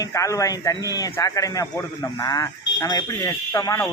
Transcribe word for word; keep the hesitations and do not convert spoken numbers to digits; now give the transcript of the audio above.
கால்வாயும் தண்ணியையும் சாக்கடையுமே போட்டுக்கிட்டோம்னா நம்ம எப்படி சுத்தமான.